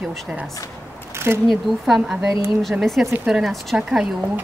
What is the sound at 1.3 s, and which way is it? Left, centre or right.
Speech, right.